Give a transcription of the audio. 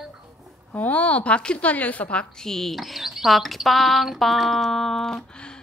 바퀴도 달려있어, 바퀴. 바퀴 빵빵.